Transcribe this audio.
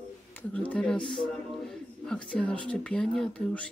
Także teraz akcja zaszczepiania to już